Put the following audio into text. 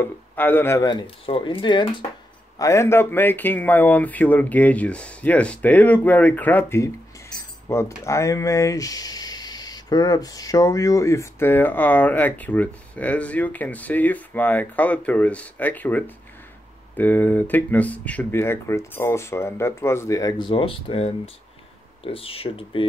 But I don't have any. So in the end, I end up making my own feeler gauges. Yes, they look very crappy, but I may perhaps show you if they are accurate. As you can see, if my caliper is accurate, the thickness should be accurate also. And that was the exhaust, and this should be